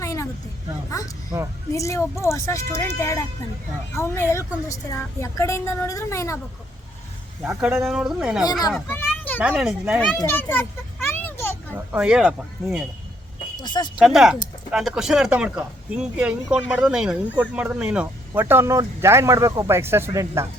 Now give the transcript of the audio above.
9 ಆಗುತ್ತೆ. ಇಲ್ಲಿ ಒಬ್ಬ ಹೊಸ ಸ್ಟೂಡೆಂಟ್ ಆ್ಯಡ್ ಆಗ್ತಾನೆ. ಅವನ್ನ ಎಲ್ಲಿ ಕುಂದಿಸ್ತೀರಾ? ಯಾವ ಕಡೆಯಿಂದ ನೋಡಿದ್ರು 9 ಆಗ್ಬೇಕು. ಯಾವ ಕಡೆ ನೋಡಿದ್ರು 9 ಆಗುತ್ತಾ? ನಾನು ಹೇಳಿದ್ದೀನಿ, ನಾನು ಹೇಳ್ತೀನಿ. ಹಾಂ, ಹೇಳಪ್ಪ, ನೀನು ಹೇಳು. ಹೊಸ ಕಂದ, ಅಂತ ಕ್ವಶನ್ ಅರ್ಥ ಮಾಡ್ಕೊ. ಹಿಂಗೆ ಹಿಂಗೆ ಕೌಂಟ್ ಮಾಡಿದ್ರು 9, ಹಿಂಗೆ ಕೌಂಟ್ ಮಾಡಿದ್ರು 9. ಒಟ್ಟು ಅವ್ನು ಜಾಯಿನ್ ಮಾಡಬೇಕು ಒಬ್ಬ ಎಕ್ಸ್ಟ್ರಾ ಸ್ಟೂಡೆಂಟ್ನ.